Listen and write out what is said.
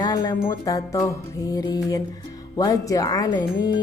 Mutatahhirin waj'alni.